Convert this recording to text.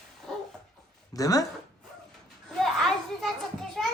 Değil mi? Ve ağzına.